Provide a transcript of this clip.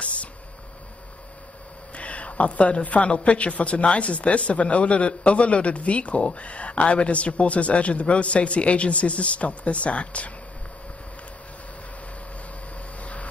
Our third and final picture for tonight is this of an overloaded vehicle. Eyewitness reporters urging the road safety agencies to stop this act.